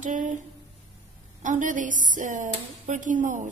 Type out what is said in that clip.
Under this working mode.